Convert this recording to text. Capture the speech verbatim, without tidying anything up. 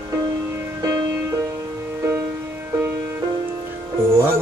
What